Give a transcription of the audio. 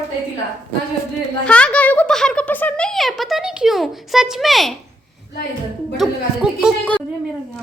तिला. हाँ, गायों को बाहर का पसंद नहीं है, पता नहीं क्यों, सच में। ला इधर, बटन लगा देते। मेरा.